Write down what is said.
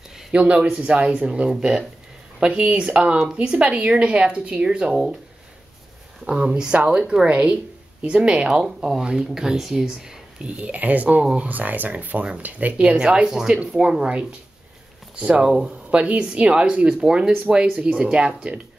You'll notice his eyes in a little bit. But he's about a year and a half to 2 years old. He's solid gray. He's a male. Oh, you can kind of see his... Yeah, his eyes aren't formed. His eyes just didn't form right. So, but he's, you know, obviously he was born this way, so he's adapted.